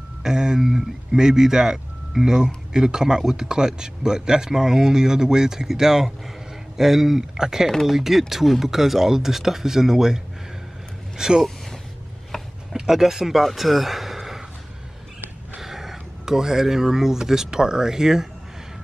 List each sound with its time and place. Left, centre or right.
0.2 s speech: centre
12.7 s speech: centre
15.6 s speech: centre